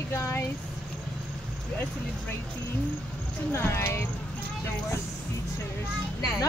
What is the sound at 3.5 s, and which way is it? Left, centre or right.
Speech, left.